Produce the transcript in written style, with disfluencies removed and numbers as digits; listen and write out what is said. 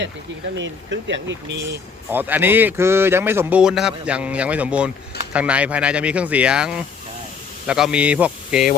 จริงๆก็มีเครื่องเสียงอีกมี อ๋ออันนี้คือยังไม่สมบูรณ์นะครับ ยังไม่สมบูรณ์ทางในภายในจะมีเครื่องเสียง ใช่ แล้วก็มีพวกเก